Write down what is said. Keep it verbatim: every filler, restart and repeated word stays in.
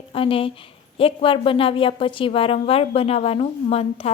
અને એકવાર બનાવ્યા પછી વારંવાર બનાવવાનું મન થાય.